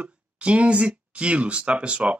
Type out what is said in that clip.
15 quilos, tá, pessoal?